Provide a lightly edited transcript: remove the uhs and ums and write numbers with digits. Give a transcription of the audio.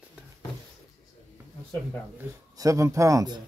£7 it is. £7. Yeah.